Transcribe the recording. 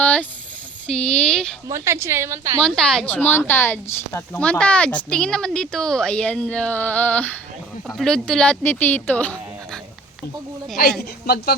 Si Montage na montage. Montage, montage. Montage, tingin naman dito. Ayan na. Upload to lahat ni Tito. Ayan. Magpa.